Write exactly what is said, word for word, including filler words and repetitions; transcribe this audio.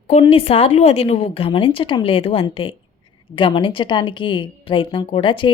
కొన్నిసార్లు అది నువ్వు గమనించటం లేదు అంతే. గమనించటానికి ప్రయత్నం కూడా చేయ.